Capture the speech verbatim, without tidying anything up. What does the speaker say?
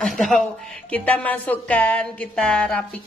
Atau kita masukkan, kita rapikan.